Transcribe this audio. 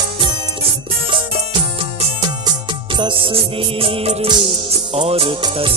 तस्वीर और।